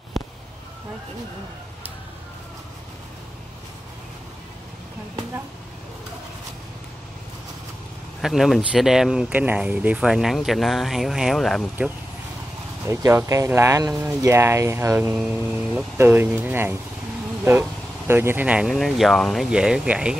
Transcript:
Lát nữa mình sẽ đem cái này đi phơi nắng cho nó héo héo lại một chút, để cho cái lá nó dai hơn lúc tươi như thế này. Tươi như thế này nó giòn, nó dễ gãy.